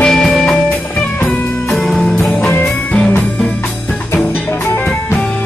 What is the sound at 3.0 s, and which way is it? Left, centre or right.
Music, left.